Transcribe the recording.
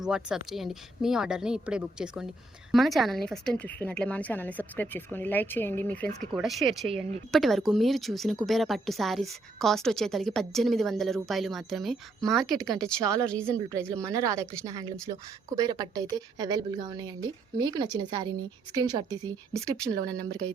WhatsApp చేయండి. మీ ఆర్డర్ని ఇప్పుడే బుక్ చేసుకోండి. మన ఛానల్ని ఫస్ట్ టైం చూస్తున్నట్లే మన ఛానల్ని సబ్స్క్రైబ్ చేసుకోండి, లైక్ చేయండి, మీ ఫ్రెండ్స్కి కూడా షేర్ చేయండి. ఇప్పటి వరకు మీరు చూసిన కుబేర పట్టు శారీస్ కాస్ట్ వచ్చేతలకి 1800 రూపాయలు మాత్రమే. మార్కెట్ కంటే చాలా రీజనబుల్ ప్రైస్లో మన రాధాకృష్ణ హ్యాండ్లూమ్స్లో కుబేర పట్టు అయితే అవైలబుల్గా ఉన్నాయండి. మీకు నచ్చిన శారీని స్క్రీన్ షాట్ తీసి డిస్క్రిప్షన్లో ఉన్న నెంబర్కి.